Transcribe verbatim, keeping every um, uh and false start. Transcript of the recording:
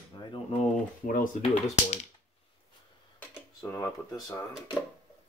I don't know what else to do at this point. So now I put this on.